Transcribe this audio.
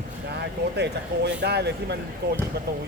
ได้โกเตะจากโกยังได้เลยที่มันโกยิงประตู